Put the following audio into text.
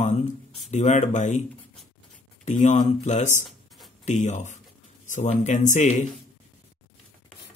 On divided by T on plus T off. So one can say